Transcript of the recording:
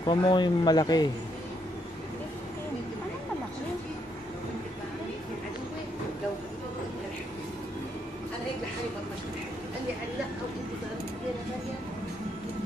Kuha mo yung malaki. 15. Anong malaki? أنا هيك لحالي بطشت الحكي، قال لي على لا وانت ضربت.